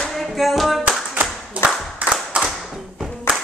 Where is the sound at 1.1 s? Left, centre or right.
Right.